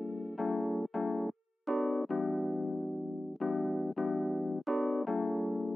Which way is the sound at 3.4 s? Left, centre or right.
Centre.